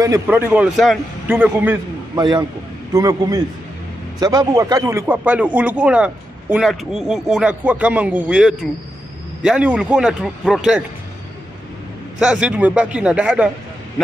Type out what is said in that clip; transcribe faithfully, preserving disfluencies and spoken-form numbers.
Ni prodigal son, tumekumiss my uncle, tumekumiss sababu wakati ulikuwa pale ulikuwa una, una, unakuwa kama nguvu yetu, yaani ulikuwa una protect. Sasa sisi tumebaki na dada.